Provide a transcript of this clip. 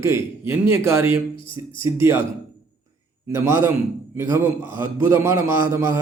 எண்ணிய காரியம் சித்தியாகும். இந்த மாதம் மிகவும் அற்புதமான மாதமாக.